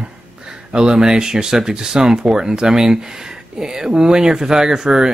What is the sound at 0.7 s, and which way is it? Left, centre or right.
Speech, right.